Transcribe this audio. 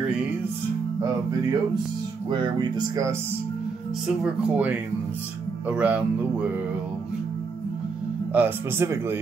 Series of videos where we discuss silver coins around the world. Specifically,